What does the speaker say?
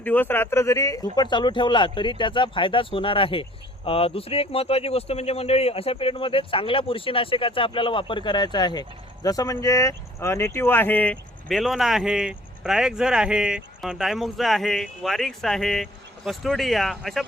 दिवस रात्र जरी धुपट चालू ठेवला तरी त्याचा फायदाच होणार आहे. दुसरी एक महत्त्वाची गोष्ट म्हणजे मंडळी, अशा पिरियडमध्ये चांगल्या बुरशीनाशकाचा आपल्याला वापर करायचा आहे. जसं म्हणजे नेटिव्ह आहे, बेलोना आहे, प्रायक्झर आहे, डायमोक्झा आहे, वारिक्स आहे, कस्टोडिया अशा.